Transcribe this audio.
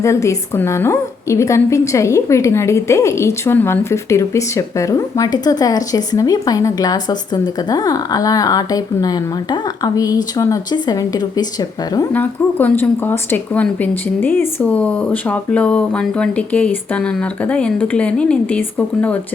తీసుకున్నాను. ఇవి కనిపించాయి. వీటిని అడిగితే each one 150 rupees చెప్పారు. మట్టితో తయారు చేసినవి, పైన గ్లాస్ వస్తుంది కదా, అలా ఆ టైప్ ఉన్నాయన్నమాట. అవి ఈచ్ వన్ వచ్చి 70 రూపీస్ చెప్పారు. నాకు కొంచెం కాస్ట్ ఎక్కువ అనిపించింది. సో షాప్లో 120కే ఇస్తానన్నారు కదా, ఎందుకులేని నేను తీసుకోకుండా వచ్చేసాను.